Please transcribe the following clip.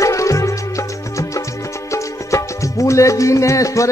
फूले जी ने स्वर्ग।